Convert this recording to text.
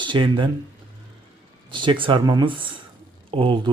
Çiçeğinden çiçek sarmamız oldu.